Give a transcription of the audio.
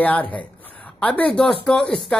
तैयार है। अभी दोस्तों इसका।